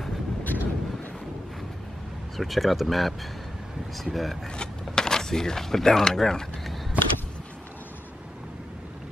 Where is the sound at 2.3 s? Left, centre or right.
Centre.